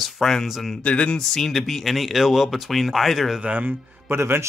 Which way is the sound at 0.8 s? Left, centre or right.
Left.